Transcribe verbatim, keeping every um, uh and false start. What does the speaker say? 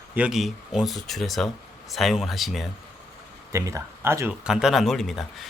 여기 온수출해서 사용을 하시면 됩니다. 아주 간단한 원리입니다.